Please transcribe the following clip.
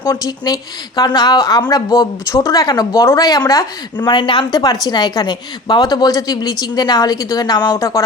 কোনো ঠিক নেই, কারণ আমরা ছোটোরা কেন, বড়রাই আমরা মানে নামতে পারছি না এখানে। বাবা তো বলছে তুই ব্লিচিং দে, না হলে কিন্তু নামা ওঠা করা।